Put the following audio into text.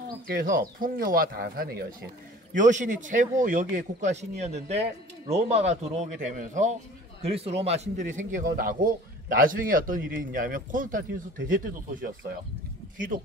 그래서 풍요와 다산의 여신. 여신이 최고 여기에 국가 신이었는데 로마가 들어오게 되면서 그리스 로마 신들이 생기고 나고 나중에 어떤 일이 있냐면 콘스탄티누스 대제 때도 솥이었어요. 기독.